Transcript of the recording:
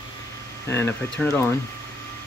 And if I turn it on,